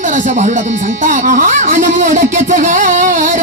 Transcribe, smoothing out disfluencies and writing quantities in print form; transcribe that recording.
अशा भारुडातून सांगतात. आणि मोडकेच घर.